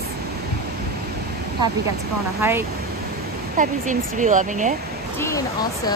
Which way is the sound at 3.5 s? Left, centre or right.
Centre.